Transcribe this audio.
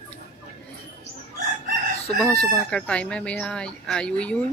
सुबह सुबह का टाइम है, मैं यहाँ आई हुई हूँ।